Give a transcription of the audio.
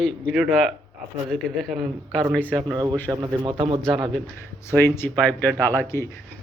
এই ভিডিওটা আপনাদেরকে দেখানোর কারণ হচ্ছে আপনারা অবশ্যই আপনাদের মতামত জানাবেন। 6 ইঞ্চি পাইপটা ডালা কি